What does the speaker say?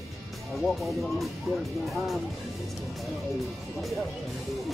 I walk by the use no harm.